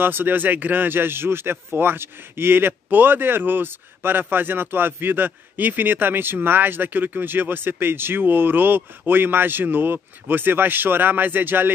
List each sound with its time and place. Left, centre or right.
0.0 s speech: right